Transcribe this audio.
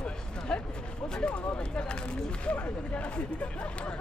だってお酒も飲んできたから、西川の時じゃない。